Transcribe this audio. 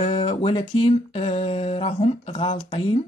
ولكن راهم غالطين.